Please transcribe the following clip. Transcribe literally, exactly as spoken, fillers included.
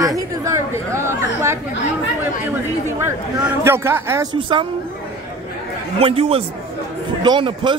He deserved it. Uh, the plaque was beautiful. It, it was easy work. You know what I'm Yo, can I ask you something? When you was doing the push.